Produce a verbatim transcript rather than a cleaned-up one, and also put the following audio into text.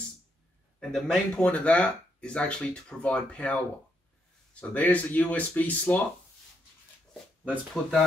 And the main point of that is actually to provide power. So there's a U S B slot. Let's put that.